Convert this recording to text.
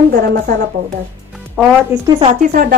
गरम मसाला पाउडर। और इसके साथ ही साथ।